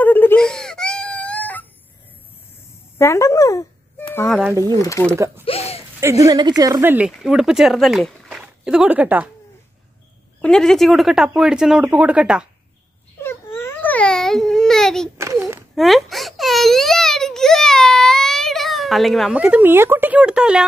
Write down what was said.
അതെന്തിന് വേണ്ടെന്ന്? ആ അതാണ്ട് ഈ ഉടുപ്പ് കൊടുക്ക. ഇത് നിനക്ക് ചെറുതല്ലേ, ഈ ഉടുപ്പ് ചെറുതല്ലേ, ഇത് കൊടുക്കട്ടാ കുഞ്ഞരി ചേച്ചി കൊടുക്കട്ടാ? അപ്പു മേടിച്ചെന്ന ഉടുപ്പ് കൊടുക്കട്ടാ? അല്ലെങ്കിൽ നമുക്കിത് മിയക്കുട്ടിക്ക് കൊടുത്താലാ?